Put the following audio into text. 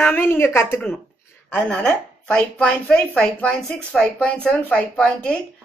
எல்லாமே நீங்கள் கற்றுக்கணும். அதனால 5.5, 5.6, 5.7, 5.8.